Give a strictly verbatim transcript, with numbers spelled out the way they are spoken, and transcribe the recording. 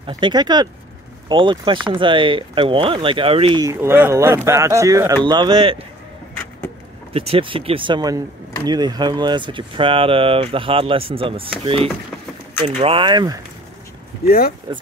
I think I got all the questions I, I want. Like, I already learned a lot about you. I love it. The tips you'd give someone newly homeless, what you're proud of, the hard lessons on the street, in rhyme. Yeah. That's